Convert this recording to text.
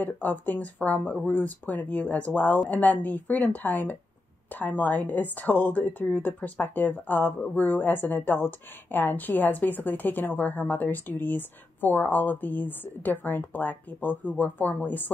Of things from Rue's point of view as well. And then the Freedom Time timeline is told through the perspective of Rue as an adult, and she has basically taken over her mother's duties for all of these different Black people who were formerly